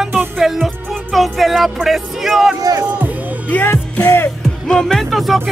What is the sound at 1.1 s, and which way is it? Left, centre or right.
Speech, centre.